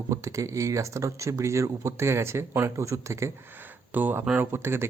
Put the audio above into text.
উপর থেকে এই রাস্তাটা হচ্ছে ব্রিজের উপর থেকে গেছে, অনেকটা উঁচুর থেকে। তো আপনারা উপর থেকে।